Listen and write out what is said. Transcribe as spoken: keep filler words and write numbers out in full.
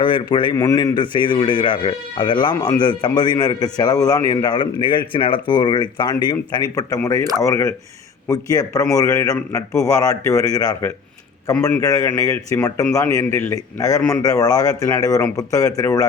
வரவேற்புகளை முன்னின்று செய்து விடுகிறார்கள். அதெல்லாம் அந்த தம்பதியினருக்கு செலவுதான் என்றாலும், நிகழ்ச்சி நடத்துபவர்களை தாண்டியும் தனிப்பட்ட முறையில் அவர்கள் முக்கிய பிரமுகர்களிடம் நட்பு பாராட்டி வருகிறார்கள். கம்பன் கழக நிகழ்ச்சி மட்டும்தான் என்றில்லை. நகர்மன்ற வளாகத்தில் நடைபெறும் புத்தக திருவிழா.